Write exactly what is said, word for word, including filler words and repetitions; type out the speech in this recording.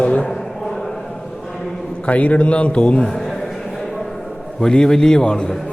അത് കയ്യിലിടുന്നതെന്ന് തോന്നുന്നു. വലിയ വലിയ വാളുകൾ.